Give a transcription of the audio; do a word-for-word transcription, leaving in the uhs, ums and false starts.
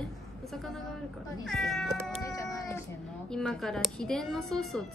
お魚があるから。何してんの？お姉ちゃん何してんの？今から秘伝のソースを。